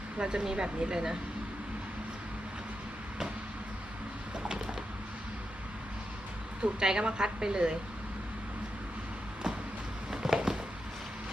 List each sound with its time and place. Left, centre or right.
0.2 s a woman's voice: right
6.6 s a woman's voice: right
10.1 s a sound: centre